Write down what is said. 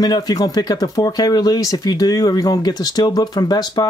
Let me know if you're going to pick up the 4K release. If you do, or you're going to get the Steelbook from Best Buy.